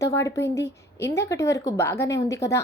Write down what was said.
వాడిపోయింది, ఇందాకటి వరకు బాగానే ఉంది కదా.